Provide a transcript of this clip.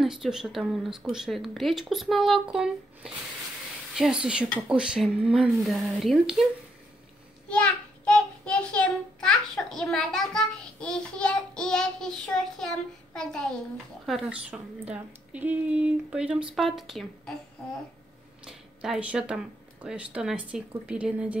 Настюша там у нас кушает гречку с молоком. Сейчас еще покушаем мандаринки. Я съем кашу и молоко, и я еще съем мандаринки. Хорошо, да. И пойдем спатки. Да, еще там кое-что Насте купили на день.